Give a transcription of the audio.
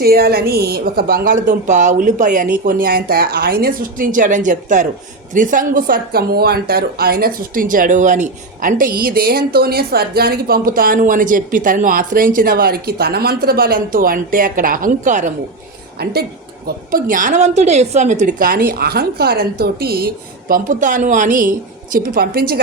చేయాలని ఒక బంగాళదుంప, ఉల్లిపాయ అని కొన్ని ఆయనే సృష్టించాడని చెప్తారు. త్రిశంకు స్వర్గము అంటారు, ఆయనే సృష్టించాడు అని. అంటే ఈ దేహంతోనే స్వర్గానికి పంపుతాను అని చెప్పి తనను ఆశ్రయించిన వారికి తన మంత్రబలంతో, అంటే అక్కడ అహంకారము, అంటే గొప్ప జ్ఞానవంతుడే విశ్వామిత్రుడు, కానీ అహంకారంతో పంపుతాను అని చెప్పి పంపించగ.